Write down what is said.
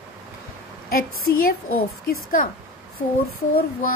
HCF of किसका, 4 4 1।